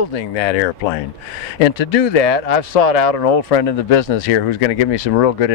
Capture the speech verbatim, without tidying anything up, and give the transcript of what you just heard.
Building that airplane. And to do that, I've sought out an old friend in the business here who's gonna give me some real good